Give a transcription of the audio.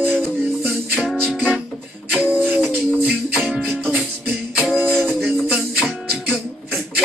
Never let you go. I keep you in my arms, baby. I never let you go.